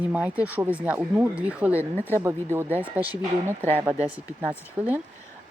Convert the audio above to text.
Знімайте, що ви зняли. 1-2 хвилини. Не треба відео десь, перше відео не треба 10-15 хвилин.